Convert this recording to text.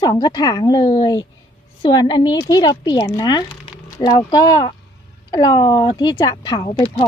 สองกระถางเลย ส่วนอันนี้ที่เราเปลี่ยนนะ เราก็ รอที่จะเผาไปพร้อม